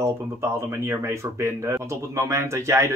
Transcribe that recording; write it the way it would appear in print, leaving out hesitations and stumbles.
Op een bepaalde manier mee verbinden. Want op het moment dat jij